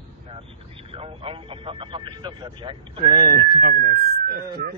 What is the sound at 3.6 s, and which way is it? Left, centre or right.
Speech, right.